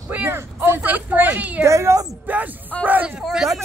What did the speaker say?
We are over 40 years. They are best friends. That's